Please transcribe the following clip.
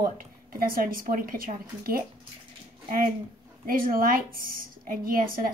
But that's the only sporting picture I can get. And these are the lights, and yeah, so that's.